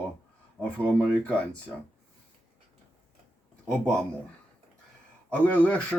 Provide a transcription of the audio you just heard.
Афроамериканця Обаму. Але легше.